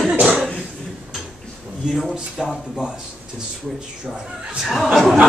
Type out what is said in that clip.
You don't stop the bus to switch drivers.